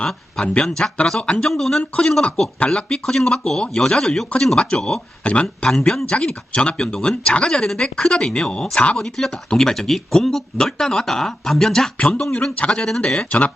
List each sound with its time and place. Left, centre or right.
0.0 s speech: centre
5.7 s speech: centre
9.0 s speech: centre
13.1 s speech: centre